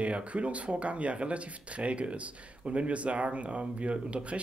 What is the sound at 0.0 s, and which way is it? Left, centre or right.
Speech, right.